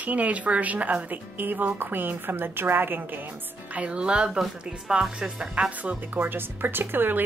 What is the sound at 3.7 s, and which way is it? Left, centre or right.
A woman's voice, right.